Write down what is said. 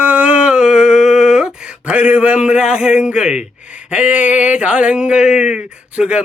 பருவம் ராகங்கள் தாளங்கள் சுகம்.